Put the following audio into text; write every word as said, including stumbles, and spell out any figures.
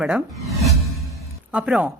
Madam. அப்புறம்.